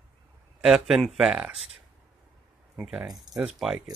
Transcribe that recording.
Effing fast. Okay, this bike